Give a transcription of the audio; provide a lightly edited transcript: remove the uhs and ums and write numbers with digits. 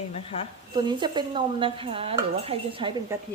นะคะ ตัวนี้จะเป็นนมนะคะ หรือว่าใครจะใช้เป็นกะทิ